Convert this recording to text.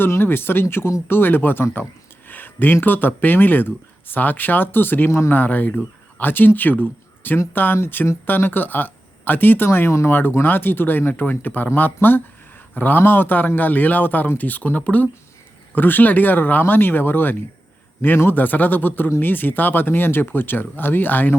విస్తరించుకుంటూ వెళ్ళిపోతుంటాం. దీంట్లో తప్పేమీ లేదు. సాక్షాత్తు శ్రీమన్నారాయుడు అచింత్యుడు, చింతనకు అతీతమై ఉన్నవాడు, గుణాతీతుడైనటువంటి పరమాత్మ రామావతారంగా లీలావతారం తీసుకున్నప్పుడు ఋషులు అడిగారు, రామా నీవెవరు అని. నేను దశరథపుత్రుణ్ణి, సీతాపతిని అని చెప్పుకొచ్చారు. అవి ఆయన.